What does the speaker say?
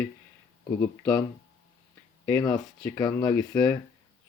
Gruptan en az çıkanlar ise.